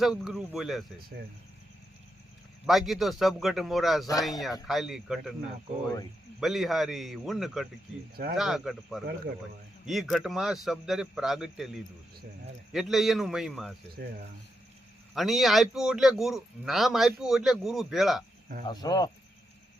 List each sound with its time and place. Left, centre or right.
0.0 s a man's voice: centre
2.6 s a man's voice: centre
6.4 s a man's voice: centre
8.1 s speech: right
8.4 s a man's voice: centre
15.1 s a man's voice: centre
18.7 s speech: centre